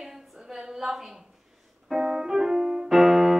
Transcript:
They're loving.